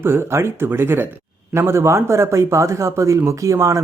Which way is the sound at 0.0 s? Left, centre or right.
Right.